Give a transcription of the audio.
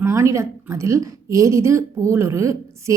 மானிடமதில் ஏதிது போலொரு.